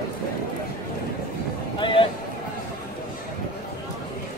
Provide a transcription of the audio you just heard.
Hiya.